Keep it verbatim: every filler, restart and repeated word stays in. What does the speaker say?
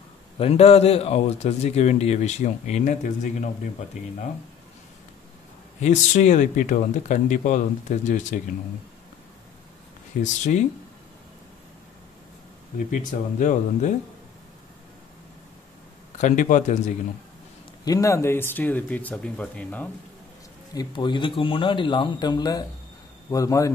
ரெண்டாவது அவர் தெரிஞ்சிக்க வேண்டிய விஷயம் என்ன தெரிஞ்சுக்கணும் அப்படின்னு பார்த்தீங்கன்னா, ஹிஸ்ட்ரியை ரிப்பீட்டை வந்து கண்டிப்பாக அதை வந்து தெரிஞ்சு வச்சுக்கணும். ஹிஸ்ட்ரி ரிப்பீட்ஸை வந்து அவர் வந்து கண்டிப்பாக தெரிஞ்சுக்கணும். என்ன அந்த ஹிஸ்ட்ரி ரிப்பீட்ஸ் அப்படின்னு பார்த்தீங்கன்னா, இப்போது இதுக்கு முன்னாடி லாங் டேர்மில் ஒரு மாதிரி.